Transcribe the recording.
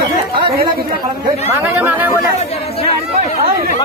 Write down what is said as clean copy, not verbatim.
मांगा।